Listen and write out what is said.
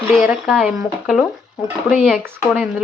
బీరకాయ ముక్కలు, ఇప్పుడు ఈ ఎగ్స్ కూడా ఇందులో.